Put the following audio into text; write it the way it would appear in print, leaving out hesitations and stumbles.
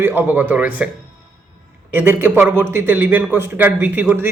অবগত রয়েছে। এদেরকে পরবর্তীতে Libyan coast guard বিক্রি করে।